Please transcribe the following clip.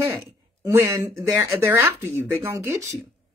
When they're after you, they're going to get you.